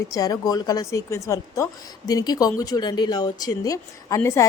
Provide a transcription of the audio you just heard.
ఇచ్చారు gold colour sequence వర్క్తో. దీనికి కొంగు చూడండి, ఇలా వచ్చింది. అన్ని.